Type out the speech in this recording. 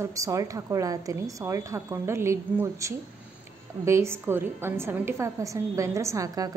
ಸ್ವಲ್ಪ salt ಹಾಕೊಳ್ಳತ್ತೀನಿ. Salt ಹಾಕ್ಕೊಂಡು lid ಮುಚ್ಚಿ ಬೇಯಿಸ್ಕೋರಿ. ಒಂದು 75% ಬೆಂದ್ರೆ ಸಾಕಾಗ.